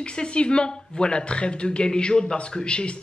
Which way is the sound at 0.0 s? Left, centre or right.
Left.